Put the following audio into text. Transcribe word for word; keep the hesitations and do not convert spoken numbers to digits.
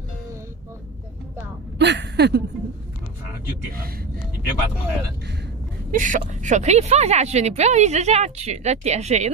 嗯，不知道。反正就给了，你别管怎么来的。你手手可以放下去，你不要一直这样举着点谁。